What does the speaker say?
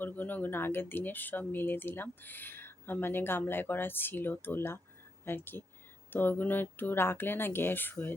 কাপড়গুলো ওগুলো আগের দিনের সব মেলে দিলাম, মানে গামলায় করা ছিল তোলা আর কি। তো ওগুলো একটু রাখলে না গ্যাস হয়ে।